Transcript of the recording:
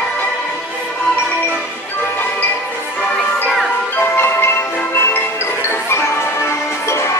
(no speech)